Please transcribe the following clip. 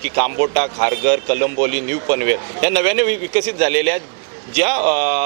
की कामोठा, खारघर, कलंबोली, न्यू पनवेल या नव्याने विकसित झालेल्या ज्या